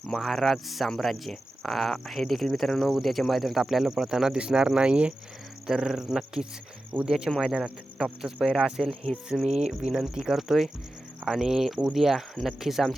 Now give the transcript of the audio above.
महाराज साम्राज्य हे देखील मित्रांनो उद्याच्या मैदानात आपल्याला पळताना दिसणार नाही आहे. तर नक्कीच उद्याच्या मैदानात टॉपचाच पैरा असेल हीच मी विनंती करतोय आणि उद्या नक्कीच आमच्या.